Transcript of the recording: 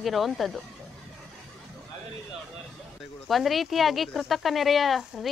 ಆಗಿರುವಂಥದ್ದು. ಒಂದ್ ರೀತಿಯಾಗಿ ಕೃತಕ ನೆರೆಯ.